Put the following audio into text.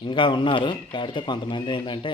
ఇంకా ఉన్నారు. కాకపోతే కొంతమంది ఏంటంటే.